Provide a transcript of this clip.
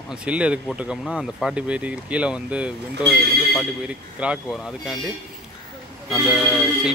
அந்த சில்லு எதுக்கு போட்டிருக்கோம்னா, அந்த 45 டிகிரி கீழே வந்து விண்டோலேருந்து 45 டிகிரி கிராக் வரும், அதுக்காண்டி அந்த சில்.